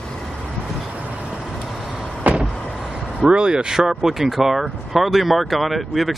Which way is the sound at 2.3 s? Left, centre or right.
Right.